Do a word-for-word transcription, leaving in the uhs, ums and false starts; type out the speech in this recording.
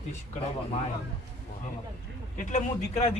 શીખડાવવામાં એટલે હું દીકરા.